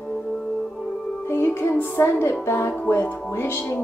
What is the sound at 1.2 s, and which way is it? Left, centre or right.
Music, left.